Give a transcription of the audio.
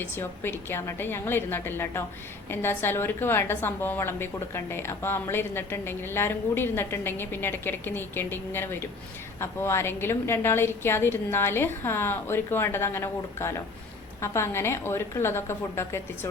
ചേച്ചി ഒപ്പം ഇരിക്കാറിട്ട് ഞങ്ങൾ ഇരുന്നിട്ടില്ല കേട്ടോ. എന്താ വെച്ചാൽ അവർക്ക് വേണ്ട സംഭവം വിളമ്പി കൊടുക്കണ്ടേ. അപ്പോൾ നമ്മൾ ഇരുന്നിട്ടുണ്ടെങ്കിൽ, എല്ലാവരും കൂടി ഇരുന്നിട്ടുണ്ടെങ്കിൽ പിന്നെ ഇടയ്ക്കിടയ്ക്ക് നീക്കേണ്ടി ഇങ്ങനെ വരും. അപ്പോൾ ആരെങ്കിലും രണ്ടാളിരിക്കാതെ ഇരുന്നാൽ അവർക്ക് വേണ്ടത് അങ്ങനെ കൊടുക്കാമല്ലോ. അപ്പോൾ അങ്ങനെ അവർക്കുള്ളതൊക്കെ ഫുഡൊക്കെ എത്തിച്ചു.